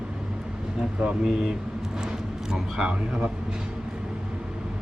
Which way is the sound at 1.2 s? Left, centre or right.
Centre.